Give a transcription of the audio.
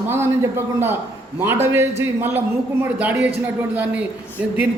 సమాధానం చెప్పకుండా మాట వేసి మళ్ళీ మూకుమ్మడి దాడి చేసినటువంటి దాన్ని నేను దీన్ని.